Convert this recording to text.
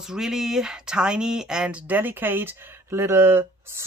Really tiny and delicate little